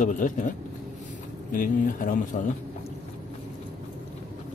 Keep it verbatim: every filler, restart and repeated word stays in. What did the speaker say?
जबरदस्त है, लेकिन ये हरा मसाला।